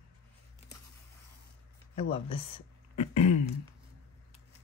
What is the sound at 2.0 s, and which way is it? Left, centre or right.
Speech, centre.